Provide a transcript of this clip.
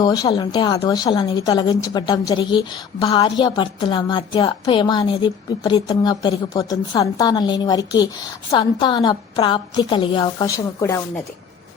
దోషాలు ఉంటే ఆ దోషాలు అనేవి తొలగించబడడం జరిగి భార్య భర్తల మధ్య ప్రేమ అనేది విపరీతంగా పెరిగిపోతుంది. సంతానం లేని వారికి సంతాన ప్రాప్తి కలిగే అవకాశం కూడా ఉన్నది.